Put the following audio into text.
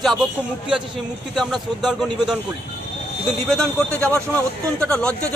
যে আবক্ষ মূর্তি আছে সেই মূর্তিতে আমরা শ্রদ্ধার্ঘ্য নিবেদন করি, কিন্তু নিবেদন করতে যাওয়ার সময় অত্যন্ত একটা লজ্জাজনক।